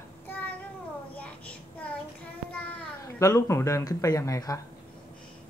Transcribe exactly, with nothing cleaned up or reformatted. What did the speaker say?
ก็ลูกหนูอยากนอนข้างล่าง แล้วลูกหนูเดินขึ้นไปยังไงคะ